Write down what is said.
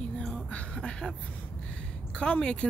You know, I have, call me a